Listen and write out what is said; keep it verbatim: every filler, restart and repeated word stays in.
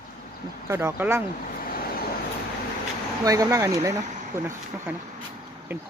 เนาะก็ดอกกำลัง หน่วยกำลังอันนี้เลยเนาะคุณนะเนาะค่ะเนาะ เป็น